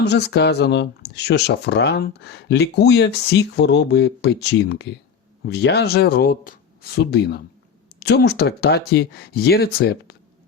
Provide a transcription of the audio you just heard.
Же сказано, що шафран лікує всі хвороби печінки, в'яже рот судинам. В цьому ж трактаті є рецепт.